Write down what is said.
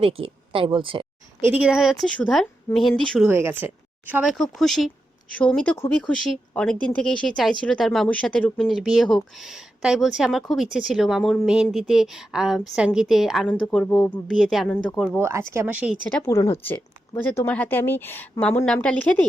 কি, তাই বলছে। এদিকে দেখা যাচ্ছে সুধার মেহেন্দি শুরু হয়ে গেছে, সবাই খুব খুশি। সৌমি তো খুবই খুশি, অনেকদিন থেকেই সে চাইছিল তার মামুর সাথে রুক্মিণীর বিয়ে হোক। তাই বলছে আমার খুব ইচ্ছে ছিল মামুর মেহেন্দিতে সঙ্গীতে আনন্দ করব, বিয়েতে আনন্দ করব, আজকে আমার সেই ইচ্ছেটা পূরণ হচ্ছে। বলছে তোমার হাতে আমি মামুর নামটা লিখে দিই।